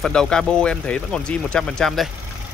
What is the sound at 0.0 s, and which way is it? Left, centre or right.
Speech, centre.